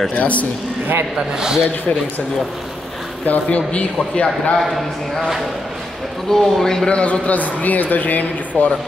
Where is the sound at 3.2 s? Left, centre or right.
Left.